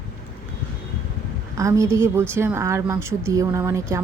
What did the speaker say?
আমি এদিকে বলছিলাম আর মাংস দিও না, মানে কেমন।